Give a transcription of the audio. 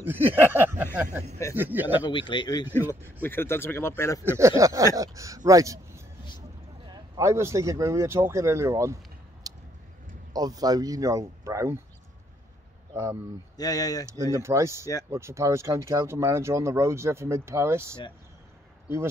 Another week later, we could have done something a lot better for him. Right. I was thinking when we were talking earlier on of, you know, Brown. Lyndon Price. Yeah. Works for Powys County Council, manager on the roads there for Mid Powys. Yeah. We were